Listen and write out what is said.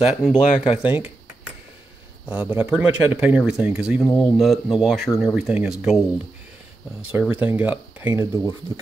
Satin black, I think. But I pretty much had to paint everything because even the little nut and the washer and everything is gold. So everything got painted the